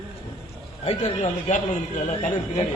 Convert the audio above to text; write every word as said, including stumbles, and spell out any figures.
ஹைட்டாக இருக்கிற அந்த கேப்பில் வந்து நிற்கலாம் தலைவர் பின்னாடி.